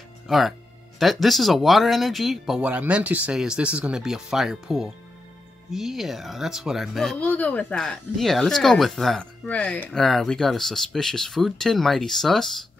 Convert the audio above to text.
Alright, this is a water energy, but what I meant to say is this is going to be a fire pool. Yeah, that's what I meant. We'll go with that. Yeah, let's go with that. Right. Alright, we got a suspicious food tin, mighty sus.